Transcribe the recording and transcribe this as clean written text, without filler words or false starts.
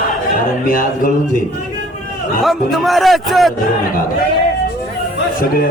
कारण मी आज गळून जाईल. आज हम तुम्हारे साथ. धरू नका आता. सगळे.